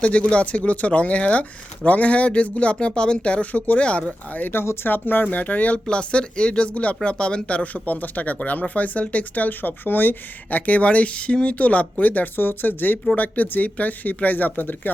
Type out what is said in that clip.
যেগুলো আছে এগুলো হচ্ছে রঙে হায়া। রঙে হায়া ড্রেসগুলো আপনারা পাবেন 1300 করে। আর এটা হচ্ছে আপনার ম্যাটেরিয়াল প্লাসের এই ড্রেসগুলো আপনারা পাবেন 1350 টাকা করে। আমরা ফয়সাল টেক্সটাইল সবসময় একেবারেই সীমিত লাভ করি। দ্যাটস হচ্ছে যেই প্রোডাক্টের যেই প্রাইস সেই প্রাইসে আপনাদেরকে।